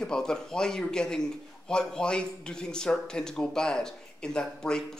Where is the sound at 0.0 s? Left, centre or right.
Centre.